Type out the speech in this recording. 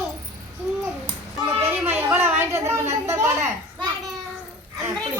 உங்க பெரியம்மா எவ்வளோ வாங்கிட்டு வந்திருக்கு நத்த கொடை. அப்படி.